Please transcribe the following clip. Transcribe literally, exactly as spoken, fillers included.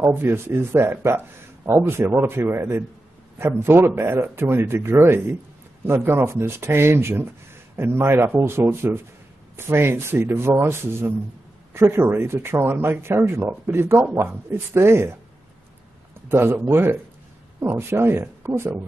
Obvious is that? But obviously a lot of people out there haven't thought about it to any degree, and they've gone off on this tangent and made up all sorts of fancy devices and trickery to try and make a carriage lock. But you've got one. It's there. Does it work? Well, I'll show you. Of course it works.